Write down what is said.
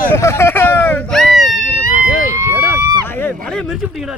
வலைய மிரிச்சு விட்டீங்கடா.